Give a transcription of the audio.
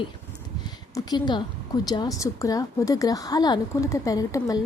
ముఖ్యంగా కుజ, శుక్ర, బుధ గ్రహాల అనుకూలత పెరగటం వలన.